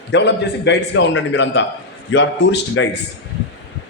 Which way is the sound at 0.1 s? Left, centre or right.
Left.